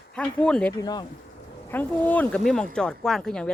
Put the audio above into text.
ทางพูนเด้พี่น้อง ทางพูนก็มีหม่องจอดกว้างคืออย่าง